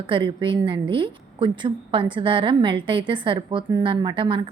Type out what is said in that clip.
కరిగిపోయిందండి. కొంచెం పంచదార మెల్ట్ అయితే సరిపోతుందన్నమాట. మనకి.